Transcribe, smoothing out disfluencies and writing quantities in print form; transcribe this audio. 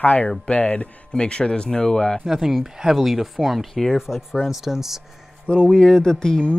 Entire bed to make sure there's no nothing heavily deformed here. Like for instance, a little weird that the